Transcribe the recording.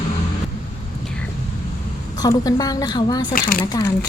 ขอดูกันบ้างนะคะว่าสถานการณ์